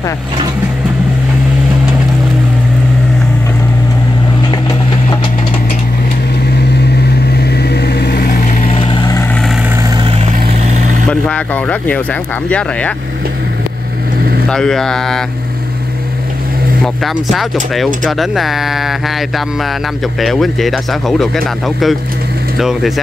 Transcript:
Ha. Bình Khoa còn rất nhiều sản phẩm giá rẻ, từ 160 triệu cho đến 250 triệu quý anh chị đã sở hữu được cái nền thổ cư. Đường thì sẽ